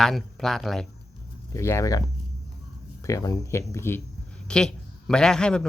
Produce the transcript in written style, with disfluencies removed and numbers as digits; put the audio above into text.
พลาดอะไร เดี๋ยวแยกไปก่อน เผื่อมันเห็นเมื่อกี้โอเคใบแรกให้มาเป็น